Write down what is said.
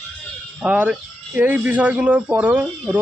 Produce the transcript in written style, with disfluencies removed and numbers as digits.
আর এই বিষয়গুলোর পরেও।